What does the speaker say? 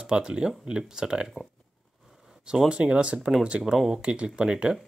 பாத்துலேயும் lip set ஆகிருக்கும். So once நீங்கள் எல்லாம் செட் பண்ணி முடிச்சதுக்கப்புறம் ஓகே கிளிக் பண்ணிவிட்டு.